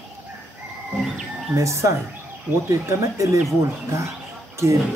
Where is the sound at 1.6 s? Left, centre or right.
Right.